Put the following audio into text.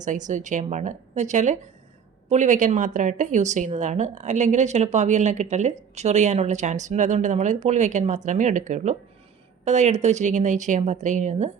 Size ചേമ്പാണ്. എന്ന് വെച്ചാൽ പുളി വയ്ക്കാൻ മാത്രമായിട്ട് യൂസ് ചെയ്യുന്നതാണ്. അല്ലെങ്കിൽ ചിലപ്പോൾ അവിയലിനൊക്കെ ഇട്ടാൽ ചൊറിയാനുള്ള ചാൻസ് ഉണ്ട്. അതുകൊണ്ട് നമ്മളിത് പുളി വയ്ക്കാൻ മാത്രമേ എടുക്കുകയുള്ളൂ. അപ്പോൾ അതാ എടുത്ത് വെച്ചിരിക്കുന്ന ഈ ചേമ്പ് അത്രയും ഒന്ന്